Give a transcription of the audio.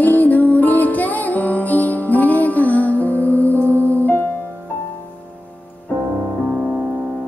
祈り天に願う。